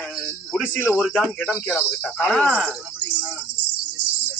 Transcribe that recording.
குடிசையில ஒரு ஜான் இடம் கேள அவகிட்ட. அப்படிங்களா?